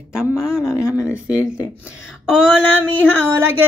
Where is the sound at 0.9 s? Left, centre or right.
Right.